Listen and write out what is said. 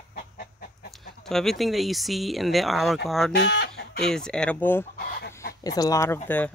So everything that you see in our garden is edible. It's a lot of the